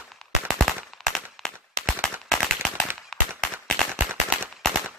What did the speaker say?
(no speech)